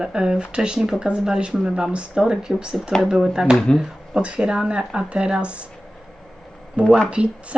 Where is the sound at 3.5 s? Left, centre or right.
Centre.